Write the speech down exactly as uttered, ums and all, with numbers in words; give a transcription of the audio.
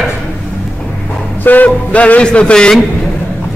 So there is the thing.